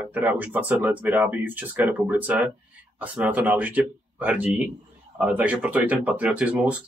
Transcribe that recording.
Která už 20 let vyrábí v České republice a jsme na to náležitě hrdí. Takže proto i ten patriotismus.